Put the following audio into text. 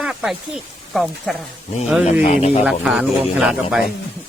ไปที่กองสลาก นี่ เอ้ยมีหลักฐานกองสลากกันไป